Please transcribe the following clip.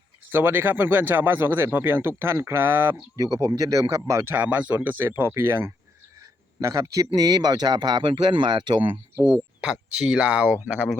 สวัสดีครับเพื่อนๆชาวบ้านสวนเกษตรพอเพียงทุกท่านครับ อยู่กับผมเช่นเดิมครับบ่าวชาบ้านสวนเกษตรพอเพียง นะครับคลิปนี้บ่าวชาพาเพื่อนๆมาชมปลูกผักชีลาวนะครับ